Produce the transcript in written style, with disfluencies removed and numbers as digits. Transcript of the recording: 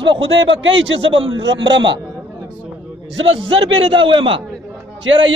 به خدای به کوي چې زه به مرمه، زه به زر پېرې دا وایم چې یاره.